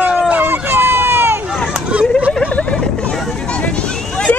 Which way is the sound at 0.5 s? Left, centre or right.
Right.